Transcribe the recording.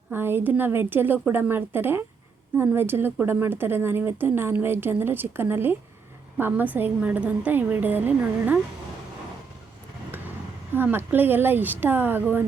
ಇದನ್ನು ವೆಜ್ಜಲ್ಲೂ ಕೂಡ ಮಾಡ್ತಾರೆ, ನಾನ್ ವೆಜ್ಜಲ್ಲೂ ಕೂಡ ಮಾಡ್ತಾರೆ. ನಾನಿವತ್ತು ನಾನ್ ವೆಜ್ ಅಂದರೆ ಚಿಕನಲ್ಲಿ ಮಾಮೋಸ್ ಹೇಗೆ ಮಾಡೋದು ಅಂತ ಈ ವಿಡಿಯೋದಲ್ಲಿ ನೋಡೋಣ. ಮಕ್ಕಳಿಗೆಲ್ಲ ಇಷ್ಟ ಆಗುವಂಥ.